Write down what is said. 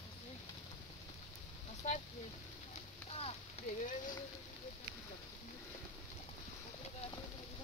بیا، بیا، بیا.